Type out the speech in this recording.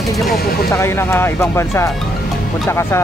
Hindi po pupunta kayo ng ibang bansa. Punta ka sa